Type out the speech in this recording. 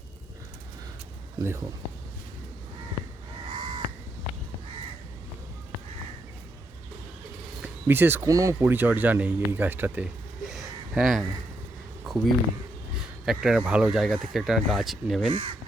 দেখুন, বিশেষ কোনো পরিচর্যা নেই এই গাছটাতে। হ্যাঁ, খুবই একটা ভালো জায়গা থেকে একটা গাছ নেবেন।